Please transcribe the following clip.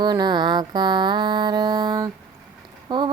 आकार.